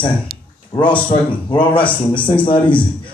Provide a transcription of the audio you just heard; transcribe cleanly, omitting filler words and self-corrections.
10. We're all struggling. We're all wrestling. This thing's not easy.